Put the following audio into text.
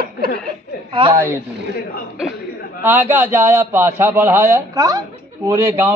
जाए दो। आगा जाया पाछा बढ़ाया। का? पूरे गांव।